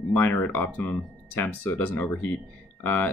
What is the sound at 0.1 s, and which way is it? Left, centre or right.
Speech, left.